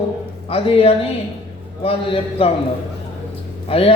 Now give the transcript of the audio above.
అది అని వాళ్ళు చెప్తా ఉన్నారు. అయ్యా.